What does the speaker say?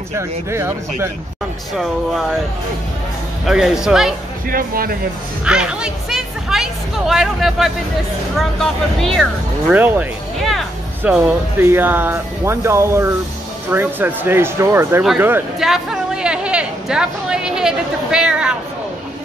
Today I was betting. So, okay, so. Like, she don't want him. I like since high school, I don't know if I've been this drunk off a beer. Really? Yeah. So the $1 drinks at Stage Door, they were good. Definitely a hit. Definitely a hit at the Fair household.